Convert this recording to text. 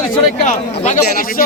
টাকা, পাকা 2500।